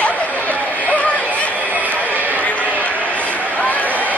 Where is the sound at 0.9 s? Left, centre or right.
Left.